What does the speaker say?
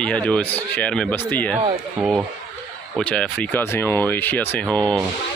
है जो इस शहर में बसती है, वो चाहे अफ्रीका से हों, एशिया से हों।